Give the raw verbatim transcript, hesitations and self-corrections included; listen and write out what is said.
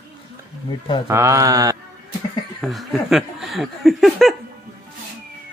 मीठा। हाँ।